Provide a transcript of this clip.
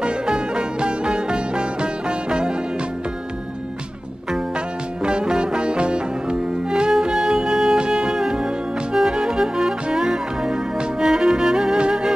(no speech)